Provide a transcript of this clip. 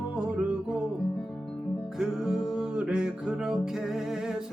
모르고 그래 그렇게.